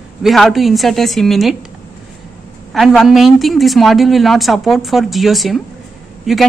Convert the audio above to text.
We have to insert a SIM in it. And one main thing, this module will not support for JioSIM. You can